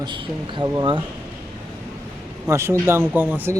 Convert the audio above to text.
Mushroom খাবো না, মাশরুমের দাম কম আছে।